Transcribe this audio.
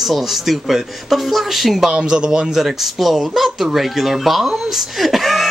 So stupid. The flashing bombs are the ones that explode, not the regular bombs.